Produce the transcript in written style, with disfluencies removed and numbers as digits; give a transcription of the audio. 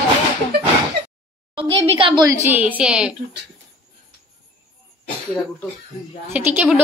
ଲଗେଇବି କା ବୋଲଛି ସେ। ସେ ଟିକେ ବି।